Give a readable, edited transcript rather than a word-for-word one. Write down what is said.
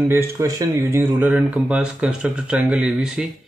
Based question: using ruler and compass, construct a triangle ABC.